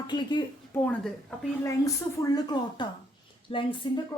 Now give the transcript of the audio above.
ഹാർട്ടിലേക്ക് പോണത്. അപ്പോൾ ഈ ലങ്സ് ഫുള്ള് ക്ലോട്ടാണ്. ലങ്സിൻ്റെ.